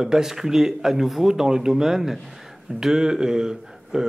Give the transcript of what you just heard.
Basculer à nouveau dans le domaine de